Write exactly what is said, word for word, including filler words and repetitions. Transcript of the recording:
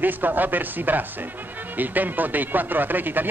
Tedesco Obersi Brasse. Il tempo dei quattro atleti italiani.